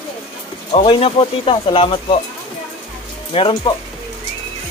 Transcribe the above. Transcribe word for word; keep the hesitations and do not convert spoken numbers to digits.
Okay na po, tita. Salamat po. Meron po.